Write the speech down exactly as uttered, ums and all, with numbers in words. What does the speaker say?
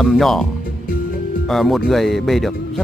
Nhỏ, à, một người bê được rất.